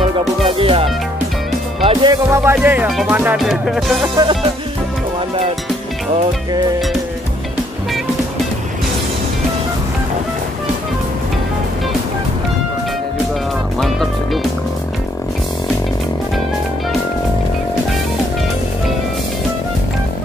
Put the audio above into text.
Gabung lagi ya. Pak J, koma Pak J ya, komandan ya. Komandan. Oke. Cuacanya juga mantap, sejuk.